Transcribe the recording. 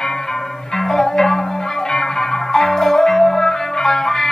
(no speech)